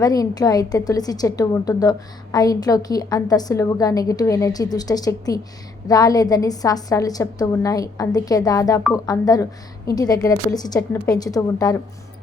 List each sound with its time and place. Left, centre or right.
0.0 s a woman's voice: centre